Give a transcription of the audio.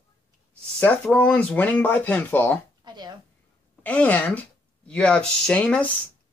Seth Rollins winning by pinfall. I do. And you have Sheamus.